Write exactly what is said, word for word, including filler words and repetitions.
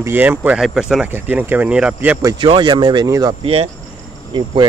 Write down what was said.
Bien, pues hay personas que tienen que venir a pie, pues yo ya me he venido a pie y pues.